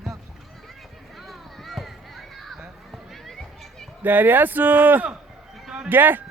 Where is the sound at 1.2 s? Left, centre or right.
Centre.